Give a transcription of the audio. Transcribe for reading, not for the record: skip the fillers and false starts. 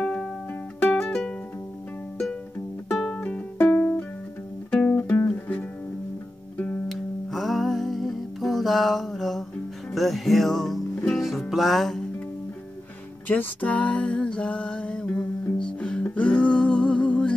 I pulled out of the hills of black just as I was losing.